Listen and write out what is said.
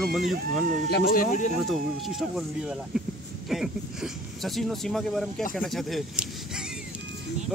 तो स्टॉप कर वीडियो वाला। सचिन और सीमा के बारे में क्या कहना चाहते हैं?